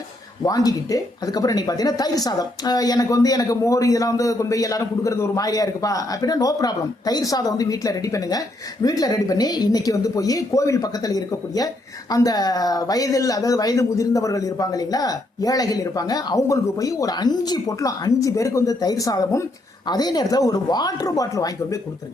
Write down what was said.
வாங்கிக்கிட்டு அதுக்கப்புறம் இன்னைக்கு பார்த்தீங்கன்னா தயிர் சாதம். எனக்கு மோர் இதெல்லாம் வந்து கொண்டு போய் எல்லாரும் கொடுக்கறது ஒரு மாதிரியா இருக்குப்பா அப்படின்னா நோ ப்ராப்ளம். தயிர் சாதம் வந்து வீட்டில் ரெடி பண்ணுங்க. வீட்டில் ரெடி பண்ணி இன்னைக்கு வந்து போய் கோவில் பக்கத்தில் இருக்கக்கூடிய அந்த வயதில், அதாவது வயது முதிர்ந்தவர்கள் இருப்பாங்க இல்லைங்களா, ஏழைகள் இருப்பாங்க, அவங்களுக்கு போய் ஒரு 5 பொட்டலம் 5 பேருக்கு வந்து தயிர் சாதமும் அதே நேரத்தில் ஒரு வாட்டர் பாட்டில் வாங்கி கொண்டு போய் கொடுத்துருங்க.